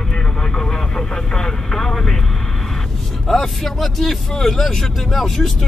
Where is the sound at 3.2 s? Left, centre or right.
Centre.